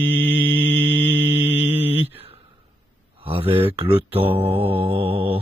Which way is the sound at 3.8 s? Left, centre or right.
Right.